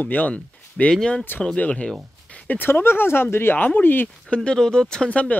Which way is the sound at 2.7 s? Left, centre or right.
Left.